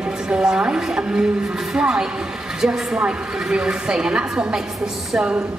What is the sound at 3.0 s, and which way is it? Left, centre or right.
Speech, centre.